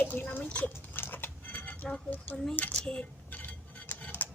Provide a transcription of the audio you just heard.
เราไม่เข็ด เราคือคนไม่เข็ด